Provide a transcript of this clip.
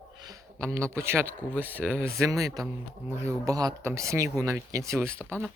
Там на початку зими, там, можливо, багато там снігу навіть в кінці листопада.